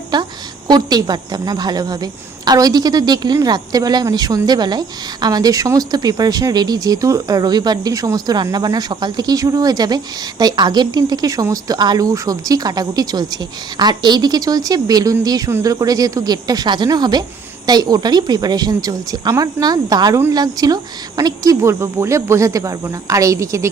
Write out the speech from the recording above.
করতেই পারতাম না ভালোভাবে। আর ওইদিকে তো দেখলেন রাত্রেবেলায় মানে সন্ধেবেলায় আমাদের সমস্ত প্রিপারেশান রেডি। যেহেতু রবিবার দিন সমস্ত রান্নাবান্না সকাল থেকেই শুরু হয়ে যাবে, তাই আগের দিন থেকে সমস্ত আলু সবজি কাটাকুটি চলছে। আর এই দিকে চলছে বেলুন দিয়ে সুন্দর করে যেহেতু গেটটা সাজানো হবে, তাই ওটারই প্রিপারেশান চলছে। আমার না দারুণ লাগছিল, মানে কি বলবো বলে বোঝাতে পারবো না। আর এইদিকে।